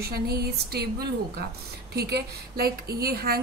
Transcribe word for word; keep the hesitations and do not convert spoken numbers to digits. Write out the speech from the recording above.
है ये स्टेबल होगा, ठीक है। लाइक like ये हैंग।